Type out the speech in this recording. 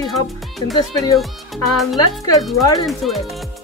Hub in this video, and let's get right into it.